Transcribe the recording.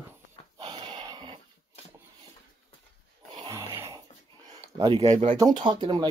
A lot of you guys be like, don't talk to them like